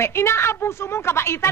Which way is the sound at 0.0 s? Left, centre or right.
Left.